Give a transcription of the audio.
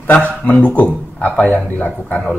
Mendukung apa yang dilakukan oleh